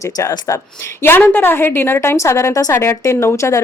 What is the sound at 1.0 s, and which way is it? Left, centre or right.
A woman's voice, left.